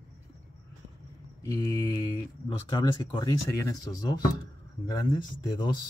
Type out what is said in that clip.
Y los cables que corrí serían estos dos grandes de 2.